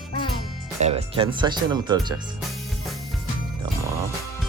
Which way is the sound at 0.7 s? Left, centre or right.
Centre.